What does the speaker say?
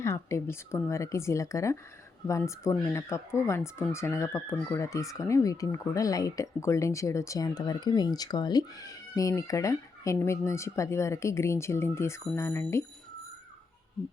Half table spoon వరకు జీలకర్ర, 1 spoon మినపప్పు, 1 స్పూన్ శనగపప్పును కూడా తీసుకొని వీటిని కూడా light golden shade వచ్చేంత వరకు వేయించుకోవాలి. నేను ఇక్కడ 8 నుంచి 10 వరకు గ్రీన్ చిల్లీని తీసుకున్నానండి.